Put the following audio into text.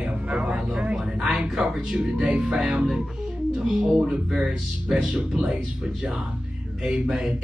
Of our loved one. And I encourage you today, family, to hold a very special place for John. Amen.